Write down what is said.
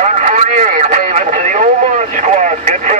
148, waving to the old Mod Squad. Good friend.